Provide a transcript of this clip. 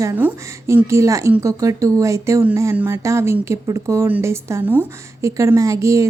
ఇంక ఇలా ఇంకొక 2 అయితే ఉన్నాయన్నమాట. అవి ఇంకెప్పుడుకో వండేస్తాను. ఇక్కడ మ్యాగీ.